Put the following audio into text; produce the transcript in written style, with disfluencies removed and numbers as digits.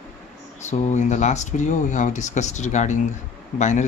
So in the last video we have discussed regarding binary.